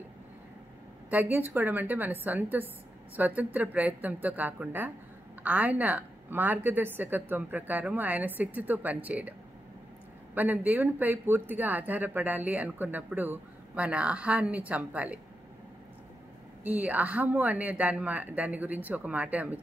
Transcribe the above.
తగ్గించుకోవడం అంటే మన సొంత స్వతంత్ర ప్రయత్నంతో కాకుండా ఆయన మార్గదర్శకత్వం ప్రకారం ఆయన శక్తితో పనిచేయడం. మనం దేవునిపై పూర్తిగా ఆధారపడాలి అనుకున్నప్పుడు మన అహాన్ని చంపాలి. ఈ అహము అనే దాని గురించి ఒక మాట మీకు.